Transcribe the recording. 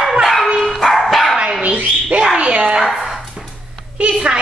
Wiwi. There he is. He's